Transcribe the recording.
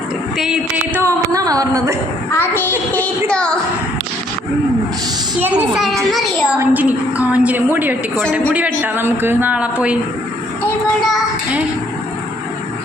തേയ് തേയ് തോമെന്നാണോ പറഞ്ഞത്? ആ തേത്തോ. എന്ത് സ്ഥലം? കാഞ്ചിനി കാഞ്ചിനി മുടി വെട്ടിക്കോട്ടെ. മുടി വെട്ടാ നമുക്ക് നാളെ പോയി. എവിടാ? ഏ?